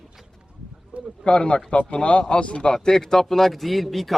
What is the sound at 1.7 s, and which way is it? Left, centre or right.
A man's voice, left.